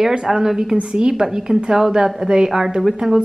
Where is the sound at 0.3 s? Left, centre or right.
Centre.